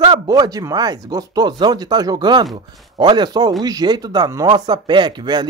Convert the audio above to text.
Boa demais, gostosão de tá jogando. Olha só o jeito da nossa pack, velho.